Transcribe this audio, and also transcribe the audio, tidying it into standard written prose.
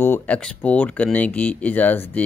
को एक्सपोर्ट करने की इजाज़त दी।